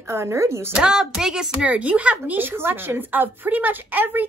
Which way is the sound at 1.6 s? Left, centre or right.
Right.